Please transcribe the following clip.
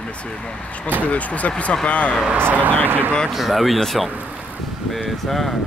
Mais c'est bon, je pense que je trouve ça plus sympa, ça va bien avec l'époque. Bah oui, bien sûr. Mais ça.